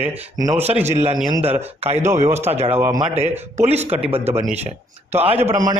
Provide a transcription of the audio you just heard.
નવસારી જિલ્લાની અંદર કાયદો વ્યવસ્થા જાળવવા માટે પોલીસ કટિબદ્ધ બની છે. તો આ જ પ્રમાણે.